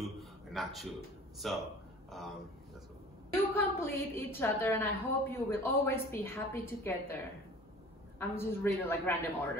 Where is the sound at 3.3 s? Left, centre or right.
Centre.